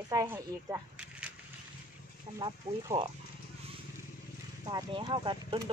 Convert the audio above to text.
ใส่ให้อีกจ้ะ สำหรับปุ๋ยคอก บาดนี้เฮาก็โ